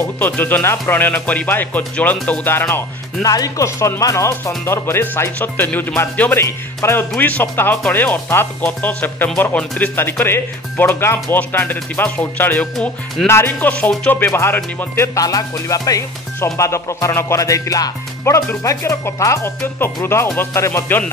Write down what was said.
ବହୁତ ଯୋଜନା ପ୍ରଣୟନ କରିବା ଏକ ଜ୍ୱଳନ୍ତ ଉଦାହରଣ। ନାରୀଙ୍କ ସମ୍ମାନ ସନ୍ଦର୍ଭରେ ସାଇ ସତ୍ୟ ନ୍ୟୁଜ୍ ମାଧ୍ୟମରେ ପ୍ରାୟ 2 ସପ୍ତାହ ତଳେ, ଅର୍ଥାତ୍ ଗତ ସେପ୍ଟେମ୍ବର 29 ତାରିଖରେ ବଡ଼ଗାଁ ବସ୍ ଷ୍ଟାଣ୍ଡରେ ଥିବା ଶୌଚାଳୟକୁ ନାରୀଙ୍କ ଶୌଚ ବ୍ୟବହାର ନିମନ୍ତେ ତାଲା ଖୋଲିବା ପାଇଁ ସମ୍ବାଦ ପ୍ରସାରଣ କରାଯାଇଥିଲା। ବଡ଼ ଦୁର୍ଭାଗ୍ୟର କଥା, ଅତ୍ୟନ୍ତ ବୃଦ୍ଧା ଅବସ୍ଥାରେ ମଧ୍ୟ।